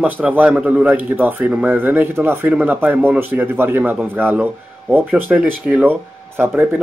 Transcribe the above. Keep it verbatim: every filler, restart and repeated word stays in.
Μας τραβάει με το λουράκι και το αφήνουμε. Δεν έχει τον αφήνουμε να πάει μόνος του γιατί βαριέμαι να τον βγάλω. Όποιος θέλει σκύλο θα πρέπει.